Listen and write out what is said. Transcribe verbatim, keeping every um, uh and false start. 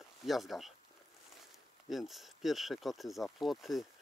Jazgarz. Więc pierwsze koty za płoty.